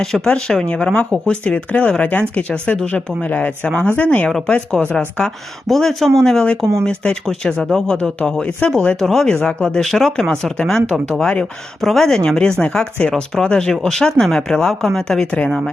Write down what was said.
Що перший універмаг у Хусті відкрили в радянські часи, дуже помиляється. Магазини європейського зразка були в цьому невеликому містечку ще задовго до того. І це були торгові заклади з широким асортиментом товарів, проведенням різних акцій, розпродажів, ошатними прилавками та вітринами.